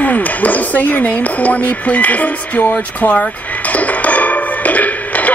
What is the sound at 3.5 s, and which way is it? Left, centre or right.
Music, left.